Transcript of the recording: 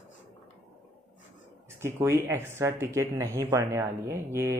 इसकी कोई extra ticket नहीं पड़ने वाली है। ये।